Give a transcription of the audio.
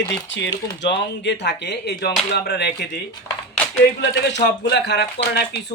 দিচ্ছি, এরকম জং যে থাকে এই জংগুলো আমরা রেখে দিই। এইগুলো থেকে সবগুলা খারাপ করে না, কিছু।